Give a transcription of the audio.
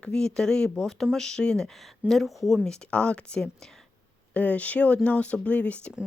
Квіти, рибу, автомашини, нерухомість, акції. Ще одна особливість.